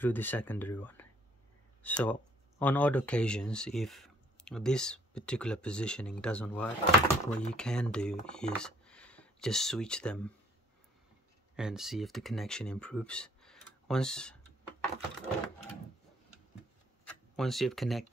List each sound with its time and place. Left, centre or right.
0.0 s speech: centre
6.8 s speech: centre
7.5 s speech: centre
11.5 s speech: centre
17.4 s speech: centre